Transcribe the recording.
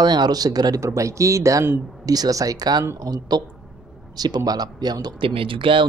Yang harus segera diperbaiki dan diselesaikan untuk si pembalap ya, untuk timnya juga,